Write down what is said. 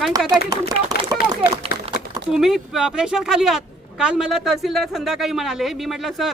कारण कदाचित तुमच्यावर प्रेशर असेल, तुम्ही प्रेशर खाली आहात. काल मला तहसीलदार संध्याकाळी म्हणाले, मी म्हटलं सर.